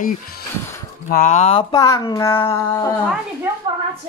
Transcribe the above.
好棒啊！爸爸，你不用帮他吃。